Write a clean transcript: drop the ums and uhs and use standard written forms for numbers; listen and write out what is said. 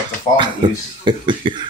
The phone at least.